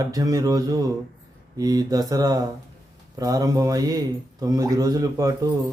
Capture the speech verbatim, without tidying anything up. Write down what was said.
పాడ్యమి రోజు ఈ దసరా ప్రారంభమయ్యి తొమ్మిది రోజుల పాటు.